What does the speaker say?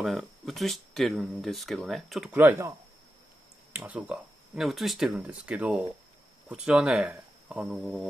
面映してるんですけどね、ちょっと暗いな。あ、そうか。ね、映してるんですけど、こちらね、